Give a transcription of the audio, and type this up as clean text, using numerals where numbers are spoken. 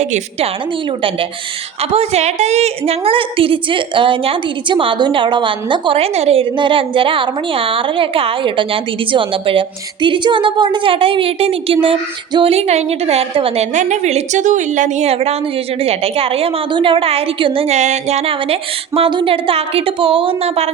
ഗിഫ്റ്റാണ് നീലൂട്ടന്റെ. അപ്പോൾ ചേട്ടായി ഞാൻ തിരിച്ച് മാധുവിന്റെ അവിടെ വന്ന് കുറേ നേരം ഇരുന്ന് ഒരു 5:30 6 മണി 6:30 ആയി കേട്ടോ ഞാൻ തിരിച്ച് വന്നപ്പോൾ. ഉണ്ട് ചേട്ടായി വീട്ടിൽ നിൽക്കുന്നു, ജോലിയും കഴിഞ്ഞിട്ട് നേരത്തെ വന്നത്. എന്നാൽ എന്നെ വിളിച്ചതും ഇല്ല, നീ എവിടാന്ന് ചോദിച്ചുകൊണ്ട്. ചേട്ടായിക്ക് അറിയാം മാധുവിന്റെ അവിടെ ആയിരിക്കുമെന്ന്. ഞാൻ അവനെ മാധുവിന്റെ അടുത്ത് ആക്കിയിട്ട് പോകുമെന്നാണ്.